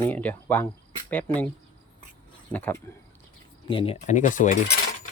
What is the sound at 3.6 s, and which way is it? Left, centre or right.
Cutlery, centre.